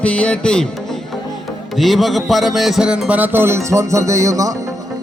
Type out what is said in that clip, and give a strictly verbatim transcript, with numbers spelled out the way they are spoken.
T A team Deepak Parameswaran പനത്തോളിൽ sponsor ചെയ്യുന്ന.